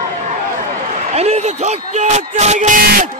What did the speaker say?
And it's a touchdown, Tigers!